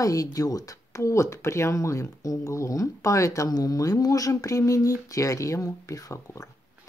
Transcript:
Идет под прямым углом, поэтому мы можем применить теорему Пифагора.